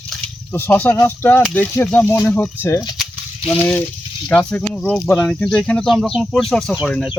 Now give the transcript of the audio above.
তো শশা গাছটা দেখে যা মনে হচ্ছে মানে গাছে কোনো রোগ বালাই নেই, কিন্তু এখানে তো আমরা কোনো পরিচর্যা করি নাই।